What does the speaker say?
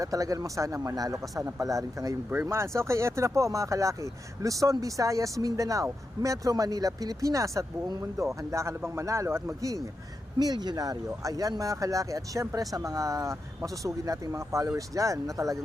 At talaga namang sana manalo ka, sana palarin ka ngayong Ber months. Okay, eto na po mga kalaki. Luzon, Visayas, Mindanao, Metro Manila, Pilipinas at buong mundo. Handa ka na bang manalo at maging milyonaryo? Ayan mga kalaki. At syempre sa mga masusugid nating mga followers dyan na talagang